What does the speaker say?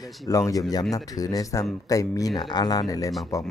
လွင်ႈယုမ်ႇယမ်ၼပ်ႉထိုဝ်ၼႆႉသမ်ႉ ၵႆႉမီးၼႃႇဢႃးလႃးၼႆလႄႈ မၢင်ပွၵ်ႈ